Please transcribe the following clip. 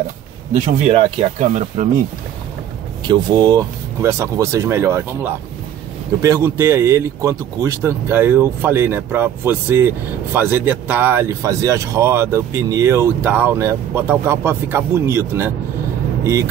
Deixa eu virar aqui a câmera pra mim, que eu vou conversar com vocês melhor. Vamos lá. Eu perguntei a ele quanto custa, aí eu falei, né, pra você fazer detalhe, fazer as rodas, o pneu e tal, né, botar o carro pra ficar bonito, né. E